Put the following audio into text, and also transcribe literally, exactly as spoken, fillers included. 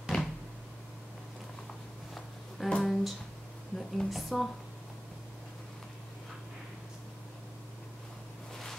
And the insole.